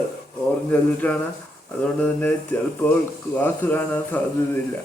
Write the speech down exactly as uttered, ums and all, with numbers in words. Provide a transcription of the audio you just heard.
Orange അലർട്ടാണ്. അതുകൊണ്ട് തന്നെ ചിലപ്പോൾ ക്ലാസ് കാണാൻ സാധ്യതയില്ല.